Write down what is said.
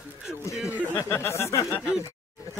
Dude.